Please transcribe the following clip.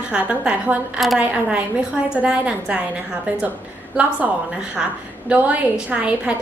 นะคะตั้งแต่ท่อนอะไรอะไรไม่ค่อยจะได้ดั่งใจนะคะเป็นจบรอบ2นะคะ โดยใช้แพท